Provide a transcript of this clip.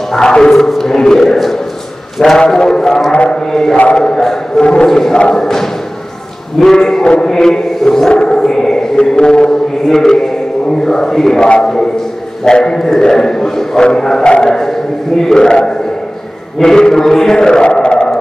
तहफ़्फ़ुज़ नहीं दिया जाता। मैं आपको इस्लामाबाद के ज़्यादातर सियासी खोखों की मिसाल देता हूँ। ये खोखे वो खोखे हैं जिनको CDA ने 1980 के बाद से लाइसेंस जारी किए और यहाँ का लाइसेंस की फीस अदा करते हैं। ये लोकेशन पर।